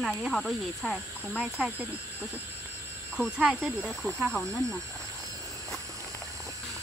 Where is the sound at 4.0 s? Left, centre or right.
Centre.